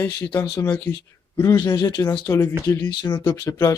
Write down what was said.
Jeśli tam są jakieś różne rzeczy na stole widzieliście, no to przepraszam.